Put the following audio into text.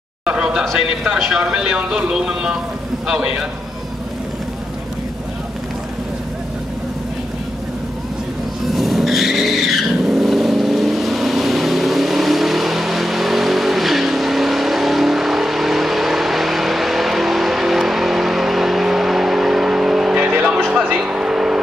Daqsxejn iktar xagħar milli għandu llum imma hawn qiegħed. Tiela' mhux ħażin.